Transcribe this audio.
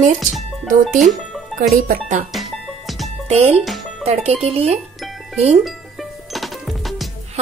मिर्च 2-3, कड़ी पत्ता, तेल तड़के के लिए, हींग।